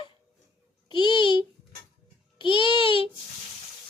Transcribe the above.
কি কি?